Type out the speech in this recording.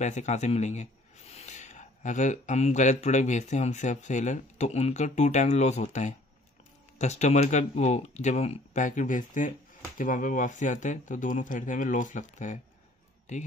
पैसे कहाँ से मिलेंगे। अगर हम गलत प्रोडक्ट भेजते हैं हम सब सेलर, तो उनका 2 टाइम लॉस होता है। कस्टमर का वो जब हम पैकेट भेजते हैं, जब वहाँ पर वापसी आते हैं तो दोनों साइड से हमें लॉस लगता है, ठीक है।